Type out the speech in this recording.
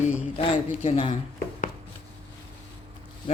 ได้พิจารณา